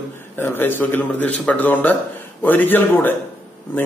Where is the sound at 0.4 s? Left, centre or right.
Left.